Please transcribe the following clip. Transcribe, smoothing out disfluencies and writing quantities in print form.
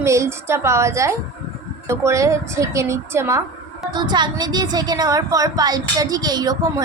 মেল্টটা পাওয়া যায়। করে ছেঁকে নিচ্ছে মা। তো ছাঁকনি দিয়ে ছেঁকে নেওয়ার পর পাল্পটা ঠিক এইরকম।